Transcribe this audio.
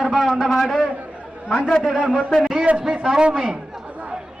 வந்த மாடு மஞ்சத்திடல் முத்து டிஎஸ்பி சௌமி.